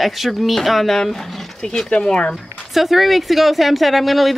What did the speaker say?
Extra meat on them to keep them warm. So 3 weeks ago, Sam said, I'm going to leave